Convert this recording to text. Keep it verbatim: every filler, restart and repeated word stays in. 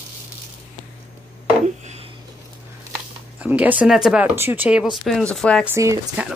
I'm guessing that's about two tablespoons of flaxseed. It's kind of